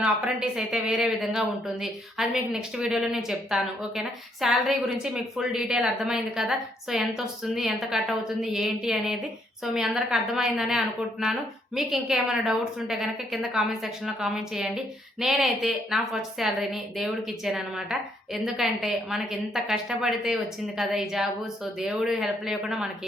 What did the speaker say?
Apprentice అయితే వేరే విధంగా ఉంటుంది. అది మీకు నెక్స్ట్ వీడియోలో నేను చెప్తాను, ఓకేనా? శాలరీ గురించి మీకు ఫుల్ డీటెయిల్ అర్థమైంది కదా. సో ఎంత వస్తుంది, ఎంత కట్ అవుతుంది, ఏంటి అనేది సో మీ అందరికి అర్థమైందనే అనుకుంటున్నాను. మీకు ఇంకేమైనా డౌట్స్ ఉంటే కనుక కింద కామెంట్ సెక్షన్లో కామెంట్ చేయండి. నేనైతే నా ఫస్ట్ శాలరీని దేవుడికి ఇచ్చాను అనమాట. ఎందుకంటే మనకి ఎంత కష్టపడితే వచ్చింది కదా ఈ జాబు. సో దేవుడు హెల్ప్ లేకుండా మనకి.